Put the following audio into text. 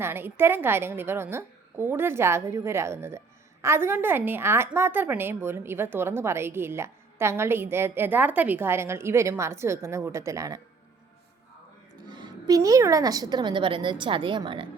ഇത്തരം കാര്യങ്ങൾ ഇവർ ഒന്ന് കൂടുതൽ ജാഗരൂകരാകുന്നത്. അതുകൊണ്ട് തന്നെ ആത്മാർത്ഥ പ്രണയം പോലും ഇവർ തുറന്നു പറയുകയില്ല. തങ്ങളുടെ യഥാർത്ഥ വികാരങ്ങൾ ഇവരും മറച്ചു വെക്കുന്ന കൂട്ടത്തിലാണ്. പിന്നീടുള്ള നക്ഷത്രം എന്ന് പറയുന്നത് ചതയമാണ്.